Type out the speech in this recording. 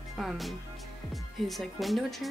His like window